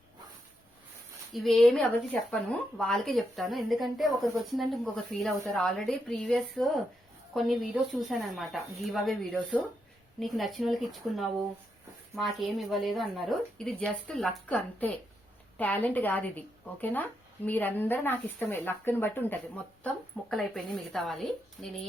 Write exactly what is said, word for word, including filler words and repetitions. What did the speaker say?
ఇవేమి ఎవరికి చెప్పను, వాళ్ళకే చెప్తాను. ఎందుకంటే ఒకరికి వచ్చిందంటే ఇంకొకరు ఫీల్ అవుతారు. ఆల్రెడీ ప్రీవియస్ కొన్ని వీడియోస్ చూసాను అనమాట, give away videos. నీకు నచ్చిన వాళ్ళకి ఇచ్చుకున్నావు, మాకేం ఇవ్వలేదు అన్నారు. ఇది జస్ట్ లక్ అంతే, టాలెంట్ కాదు ఇది, ఓకేనా? మీరందరూ నాకు ఇష్టమే, లక్ని బట్టి ఉంటది. మొత్తం ముక్కలైపోయింది మిగతా వాళ్ళు. నేను.